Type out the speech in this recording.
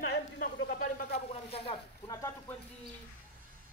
Pima kutoka pale mpaka hapo kuna mita ngapi? Kuna 3.